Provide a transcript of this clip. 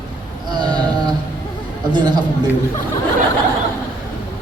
แป๊บนึงนะครับผมลืม